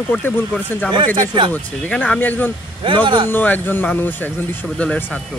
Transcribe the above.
করতে ভুল করেছেন যে আমাকে দিয়ে শুরু হচ্ছে, যেখানে আমি একজন নগণ্য একজন মানুষ, একজন বিশ্ববিদ্যালয়ের ছাত্র।